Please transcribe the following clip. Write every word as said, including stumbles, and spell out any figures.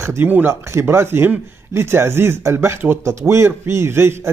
يستخدمون خبراتهم لتعزيز البحث والتطوير في جيش.